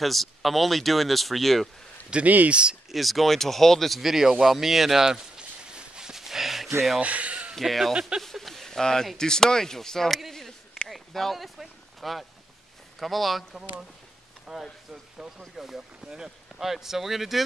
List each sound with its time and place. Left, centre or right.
0.0 s speech: centre
2.2 s speech: right
2.5 s speech: right
2.9 s speech: centre
4.0 s a sound: centre
7.0 s a sound: right
7.5 s speech: centre
10.9 s a sound: centre
12.0 s speech: centre